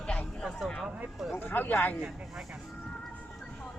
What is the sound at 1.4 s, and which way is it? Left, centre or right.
Speech, left.